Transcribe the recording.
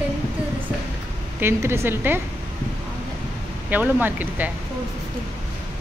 10th result. 10th result எவ்வளோ mark எடுத்த? 450.